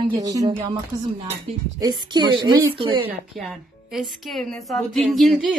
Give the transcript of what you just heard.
Geçilmiyor ama kızım ne yapayım? Eski ev, Başıma eski ev. yıkılacak yani. Eski ev Nezahat Bu teyze. dingildi.